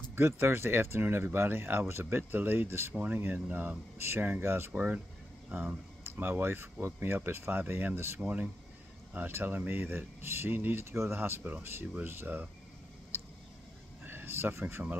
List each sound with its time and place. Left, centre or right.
0.1 s speech: right
4.7 s speech: right
8.2 s speech: right
14.0 s a sound: right